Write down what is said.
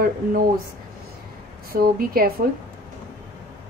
Nose, so be careful.